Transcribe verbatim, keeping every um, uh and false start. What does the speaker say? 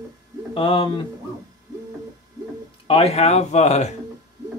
Um, I have, uh...